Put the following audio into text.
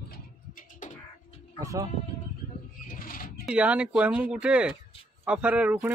ଆସ। ଇହାନି କହେମୁ ଗୁଟେ, ଆଉ ଫେରେ ରୁକ୍ମଣୀ।